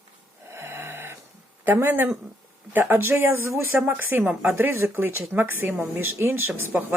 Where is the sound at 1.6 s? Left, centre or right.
Right.